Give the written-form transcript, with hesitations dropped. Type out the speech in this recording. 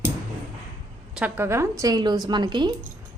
చక్కగా చేయి లూజ్ మనకి.